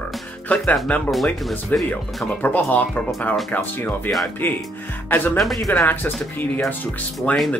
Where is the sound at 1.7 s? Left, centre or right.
Left.